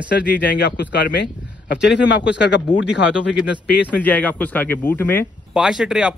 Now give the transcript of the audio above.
Sensor दिए जाएंगे आपको इस कार में। अब चलिए फिर मैं आपको इस कार का बूट दिखाता हूँ, फिर कितना स्पेस मिल जाएगा आपको इस कार के बूट में। 5 शटरें आपको।